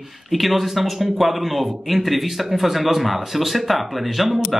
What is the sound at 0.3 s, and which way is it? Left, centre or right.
A man's voice, centre.